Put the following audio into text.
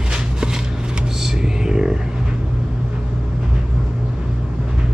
Let's see here.